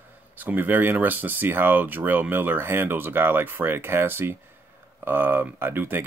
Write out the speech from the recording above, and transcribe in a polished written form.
It's going to be very interesting to see how Jarrell Miller handles a guy like Fred Kassi. I do think